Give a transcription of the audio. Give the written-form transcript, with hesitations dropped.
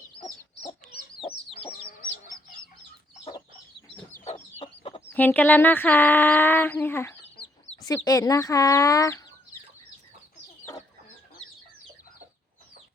เห็นกันแล้วนะคะ นี่ค่ะ 11 นะคะ